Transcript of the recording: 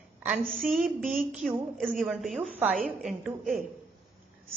And CBQ is given to you 5 into A.